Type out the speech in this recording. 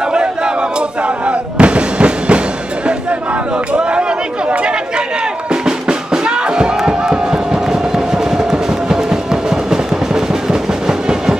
Vuelta vamos a dar. Celeste mano toda. ¡Ya la tiene!